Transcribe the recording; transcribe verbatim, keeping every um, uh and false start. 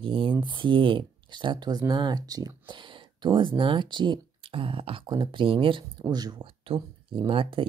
Inteligencije. Šta to znači? To znači ako, na primjer, u životu imate